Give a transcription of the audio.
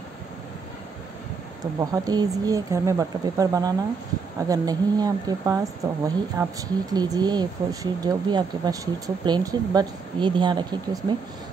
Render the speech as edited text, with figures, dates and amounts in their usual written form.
तो बहुत ही ईजी है घर में बटर पेपर बनाना। अगर नहीं है आपके पास तो वही आप शीट लीजिए, A4 sheet, जो भी आपके पास शीट हो, plain sheet, but ये ध्यान रखिए कि उसमें।